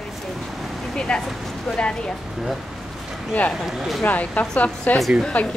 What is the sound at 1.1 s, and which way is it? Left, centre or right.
Speech, centre.